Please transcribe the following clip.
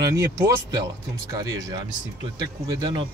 Ona nije postojala filmska režija, ja mislim, to je tek uvedeno.